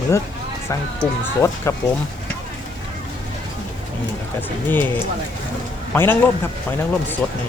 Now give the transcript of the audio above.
มึกสั่งกุ้งสดครับผม นี่แล้วก็สิมี หอยนางรมครับหอยนางรมสดนี่